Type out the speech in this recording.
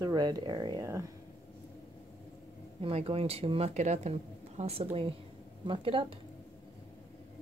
The red area. Am I going to muck it up and possibly muck it up?